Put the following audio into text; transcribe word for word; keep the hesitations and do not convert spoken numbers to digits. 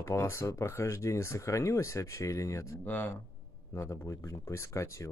У нас прохождение сохранилось вообще или нет? Да. Надо будет, блин, поискать его.